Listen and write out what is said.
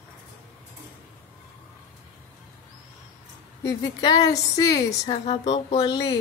Ειδικά εσύ, σ' αγαπώ πολύ.